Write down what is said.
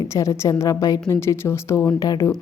శరత్చంద్ర బయట నుంచి చూస్తూ ఉంటాడు.